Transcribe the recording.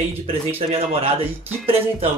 Aí de presente da minha namorada e que presentão,